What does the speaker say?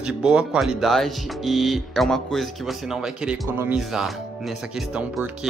De boa qualidade e é uma coisa que você não vai querer economizar nessa questão, porque